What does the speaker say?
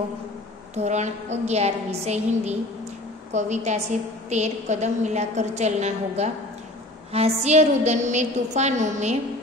ધોરણ 11, વિષય હિન્દી, કવિતા છે 13, કદમ મિલાકર ચલના હોગા. હાસ્ય रुदन में, तूफानों में.